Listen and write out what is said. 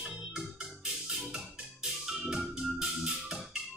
(no speech)